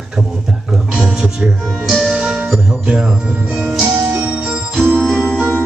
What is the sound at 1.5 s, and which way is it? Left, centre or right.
Speech, centre.